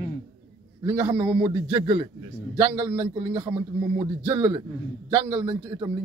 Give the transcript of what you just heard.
Li nga xam ne moom moo di jéggale. Jàngal nañ ko li nga xamante ni moom moo di jëllale. Jàngal nañ ko itam li.